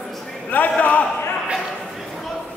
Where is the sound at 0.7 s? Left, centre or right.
Left.